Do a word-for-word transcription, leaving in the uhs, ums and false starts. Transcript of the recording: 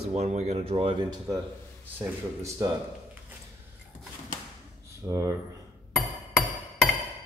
The one we're going to drive into the center of the stud. So.